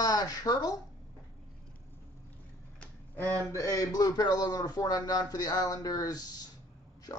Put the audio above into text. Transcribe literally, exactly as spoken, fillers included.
Hertl. And a blue parallel number four ninety-nine for the Islanders,